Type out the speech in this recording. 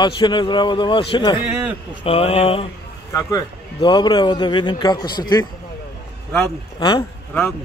Domaćine, zdravo domaćine. E, poštovanje. Kako je? Dobro, evo da vidim kako si ti. Radno. A? Radno.